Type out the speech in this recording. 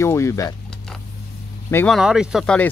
Jó über. Még van Arisztotelész.